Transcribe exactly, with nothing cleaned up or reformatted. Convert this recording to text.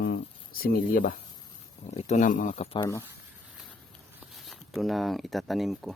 Similya ba. Ito na mga ka-farm. Ito na ang itatanim ko.